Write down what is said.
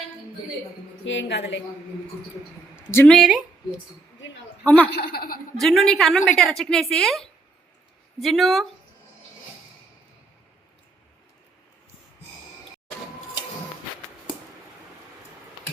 ఏం కాదులే. జున్ను ఏది? అమ్మా జున్ను, నీకు అన్నం పెట్టారా చికెనేసి? జున్ను.